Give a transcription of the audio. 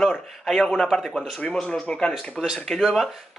Hay alguna parte cuando subimos los volcanes que puede ser que llueva.